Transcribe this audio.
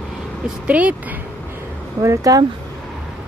Street. Welcome.